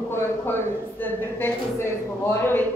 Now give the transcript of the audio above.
Koju ste perfektno sve izgovorili.